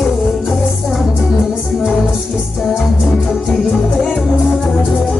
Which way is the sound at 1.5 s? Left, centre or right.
Centre.